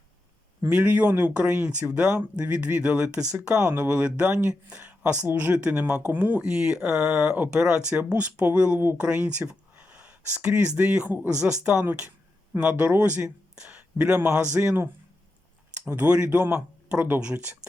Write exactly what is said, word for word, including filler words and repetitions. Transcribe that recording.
Мільйони українців, да, відвідали Т Ц К, оновили дані, а служити нема кому. І е, операція «Бус» по вилову українців скрізь, де їх застануть, на дорозі, біля магазину, в дворі дома, продовжується.